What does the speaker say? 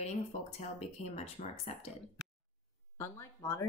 A folktale became much more accepted. Unlike modern